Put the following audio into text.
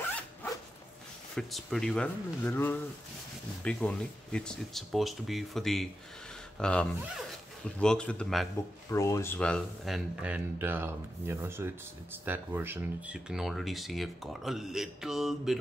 Fits pretty well, a little big only. It's supposed to be for the it works with the MacBook Pro as well, and you know, so it's that version. You can already see I've got a little bit.